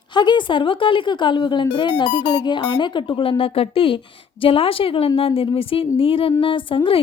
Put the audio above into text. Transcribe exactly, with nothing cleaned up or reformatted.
ಹಾಗೆ ಸಾರ್ವಕಾಲಿಕ ಕಾಲುವೆಗಳೆಂದರೆ ನದಿಗಳಿಗೆ ಅಣೆಕಟ್ಟುಗಳನ್ನು ಕಟ್ಟಿ ಜಲಾಶಯಗಳನ್ನು ನಿರ್ಮಿಸಿ ನೀರನ್ನು ಸಂಗ್ರಹಿಸಿ.